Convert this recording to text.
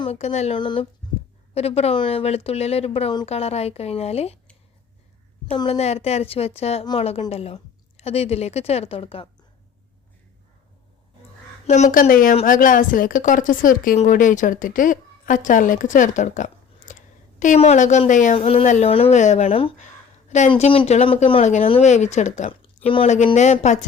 നമുക്ക് നല്ലോണം ഒന്ന് ഒരു ബ്രൗൺ, വെളുത്തുള്ളിയിൽ ഒരു ബ്രൗൺ കളറായി കഴിഞ്ഞാൽ നമ്മൾ നേരത്തെ അരച്ച് വെച്ച മുളകുണ്ടല്ലോ, അത് ഇതിലേക്ക് ചേർത്ത് കൊടുക്കാം. നമുക്കെന്ത് ചെയ്യാം, ആ ഗ്ലാസ്സിലേക്ക് കുറച്ച് സിർക്കയും കൂടി ഒഴിച്ചു കൊടുത്തിട്ട് അച്ചാറിലേക്ക് ചേർത്ത് കൊടുക്കാം. ഈ മുളക് എന്ത് ചെയ്യാം, ഒന്ന് നല്ലോണം വേവണം. ഒരു 5 മിനിറ്റോളം നമുക്ക് മുളകിനൊന്ന് വേവിച്ചെടുക്കാം. ഈ മുളകിന്റെ പച്ച